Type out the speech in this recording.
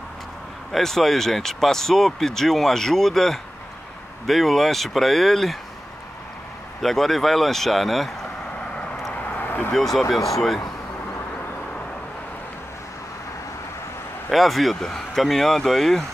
É isso aí, gente. Passou, pediu uma ajuda, dei um lanche para ele e agora ele vai lanchar, né? Que Deus o abençoe. É a vida, caminhando aí.